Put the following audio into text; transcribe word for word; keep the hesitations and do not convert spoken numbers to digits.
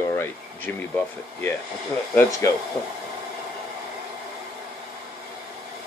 All right, Jimmy Buffett. Yeah, let's go.